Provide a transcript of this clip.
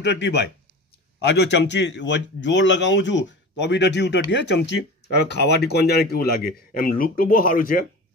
ઉતરતી ભાઈ. આ જો ચમચી જોર લગાવું છું તો બી નથી ઉતરતી હે ચમચી. હવે ખાવાથી કોણ જાણે કેવું લાગે. એમ લુક તો બહુ સારું છે.